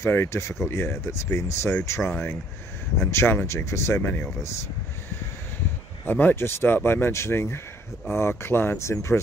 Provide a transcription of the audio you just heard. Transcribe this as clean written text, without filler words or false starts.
Very difficult year that's been so trying and challenging for so many of us. I might just start by mentioning our clients in prison.